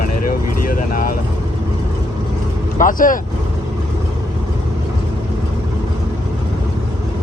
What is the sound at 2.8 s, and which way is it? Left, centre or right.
Speech, left.